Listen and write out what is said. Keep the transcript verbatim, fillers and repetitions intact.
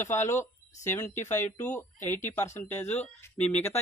Of all seventy five to eighty percentage మీ మిగతా.